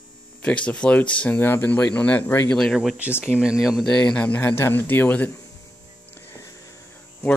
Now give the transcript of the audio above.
Fix the floats, and then I've been waiting on that regulator, which just came in the other day, and haven't had time to deal with it.